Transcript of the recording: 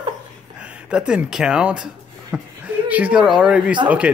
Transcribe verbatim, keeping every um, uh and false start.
That didn't count. She's got her R A B C. Okay.